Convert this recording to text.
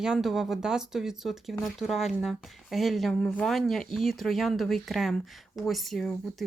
Трояндова вода 100% натуральна, гель для вмивання і трояндовий крем. Ось.